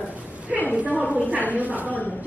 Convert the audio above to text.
退伍之后，如果一下没有找到人。